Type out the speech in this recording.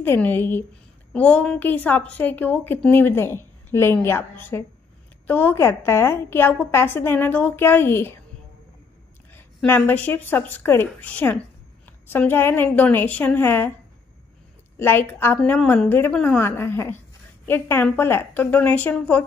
देनी होगी, वो उनके हिसाब से कि वो कितनी भी दें लेंगे आपसे। तो वो कहता है कि आपको पैसे देना है तो वो क्या होगी, मेंबरशिप सब्सक्रिप्शन, समझाया नहीं, डोनेशन है, लाइक आपने मंदिर बनवाना है या टेम्पल है तो डोनेशन फॉर।